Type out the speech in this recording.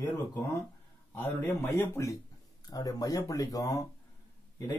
உயர்வுக்கும் அதனுடைய மையப்புள்ளிக்கும் இடை.